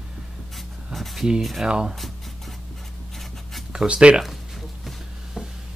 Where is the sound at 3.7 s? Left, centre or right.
Right.